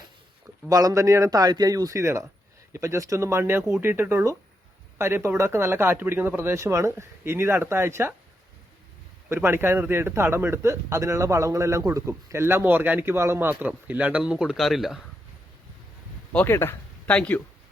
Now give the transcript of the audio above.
വളം തന്നെയാണ് താഴ്ത്തി ഞാൻ യൂസ് ചെയ്തേണ. ഇപ്പം ജസ്റ്റ് ഒന്ന് മണ്ണ് ഞാൻ കൂട്ടിയിട്ടിട്ടുള്ളൂ. കാര്യം ഇപ്പോൾ ഇവിടെയൊക്കെ നല്ല കാറ്റ് പിടിക്കുന്ന പ്രദേശമാണ്. ഇനി ഇത് അടുത്ത ആഴ്ച ഒരു പണിക്കാരെ നിർത്തിയിട്ട് തടമെടുത്ത് അതിനുള്ള വളങ്ങളെല്ലാം കൊടുക്കും. എല്ലാം ഓർഗാനിക് വളം മാത്രം, ഇല്ലാണ്ടൊന്നും കൊടുക്കാറില്ല. ഓക്കെ ഏട്ടാ, thank you.